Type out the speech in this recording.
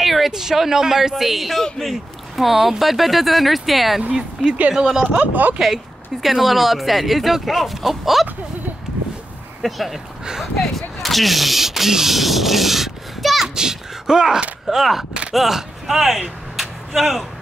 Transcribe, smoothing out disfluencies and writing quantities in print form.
Pirates show no mercy. Help me. Oh, Bud Bud doesn't understand. He's getting a little, oh, okay. He's getting a little upset. It's okay. Oh, oh. Okay, good job. Hi. No.